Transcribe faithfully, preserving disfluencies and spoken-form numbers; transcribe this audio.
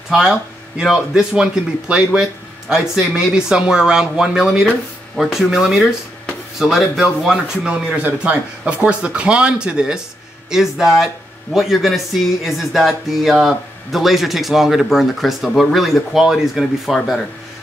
Tile. You know, this one can be played with. I'd say maybe somewhere around one millimeter or two millimeters. So let it build one or two millimeters at a time. Of course, the con to this is that what you're gonna see is, is that the, uh, the laser takes longer to burn the crystal, but really the quality is gonna be far better.